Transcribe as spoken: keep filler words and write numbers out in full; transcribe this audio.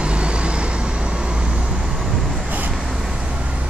(no speech)